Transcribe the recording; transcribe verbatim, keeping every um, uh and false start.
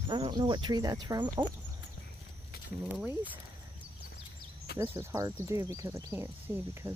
I don't know what tree that's from. Oh, some lilies. This is hard to do because I can't see because